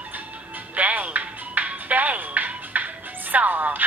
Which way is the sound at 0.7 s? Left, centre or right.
Right.